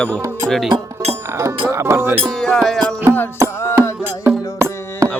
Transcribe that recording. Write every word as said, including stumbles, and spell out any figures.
যাবো, রেডি, আবার যাই। আল্লাহ সাজাইল রে।